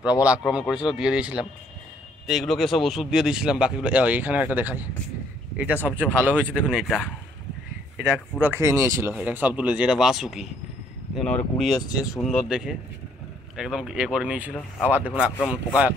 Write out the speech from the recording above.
প্রবল আক্রমণ করেছিল, দিয়ে দিয়েছিলাম। তো এগুলোকে সব ওষুধ দিয়ে দিয়েছিলাম। বাকিগুলো এখানে একটা দেখাই, এটা সবচেয়ে ভালো হয়েছে। দেখুন এটা এটা পুরো খেয়ে নিয়েছিল, এটা সব তুলেছে। এটা বাসুকি, দেখুন আবার কুড়ি আসছে সুন্দর দেখে, একদম এ করে নিয়েছিল। আবার দেখুন আক্রমণ, পোকা।